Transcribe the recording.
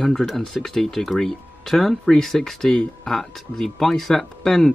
360 degree turn, 360 at the bicep, bend.